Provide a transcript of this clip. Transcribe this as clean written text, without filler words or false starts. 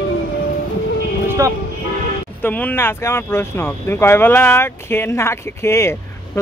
Stop. তো মুন্না, আজকে আমার প্রশ্ন, তুমি কয়বেলা খেয়ে না খেয়ে?